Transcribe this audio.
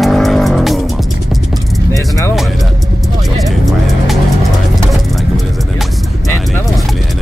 There's another one. Oh, yeah. And another one.